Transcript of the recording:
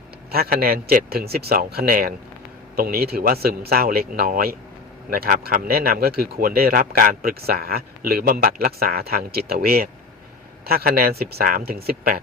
ถ้าคะแนน7ถึง12 คะแนน ตรงนี้ถือว่าซึมเศร้าเล็กน้อยนะครับคำแนะนำก็คือควรได้รับการปรึกษาหรือบำบัดรักษาทางจิตเวช ถ้าคะแนน 13ถึง18